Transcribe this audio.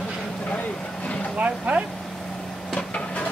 Wifi.